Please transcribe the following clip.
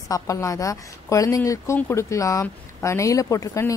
சாப்பிட்லாம். இதை குழந்தைங்களுக்கும் கொடுக்கலாம். நெய்யில் போட்டிருக்கேன்னு.